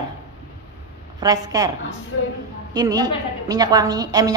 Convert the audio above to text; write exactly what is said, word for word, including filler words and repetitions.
Fresh Care. Ini minyak wangi, eh minyak.